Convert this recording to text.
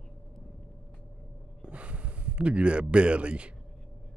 Look at that belly.